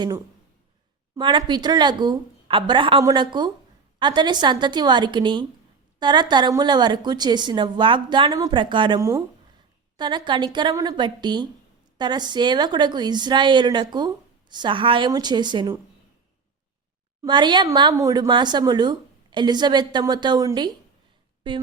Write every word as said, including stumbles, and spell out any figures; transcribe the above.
మన పితరులగు అబ్రహామునకు అతని సంతతి వారికిని తరతరముల వరకు చేసిన వాగ్దానము ప్రకారము తన కనికరమును బట్టి తన సేవకుడగు ఇజ్రాయేలునకు సహాయము చేసెను. మరియమ్మ మూడు మాసములు ఎలిజబెత్తమ్మతో ఉండి.